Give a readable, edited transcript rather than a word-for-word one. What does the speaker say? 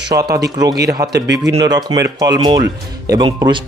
শতাধিক রোগীর হাতে বিভিন্ন রকমের ফলমূল এবং।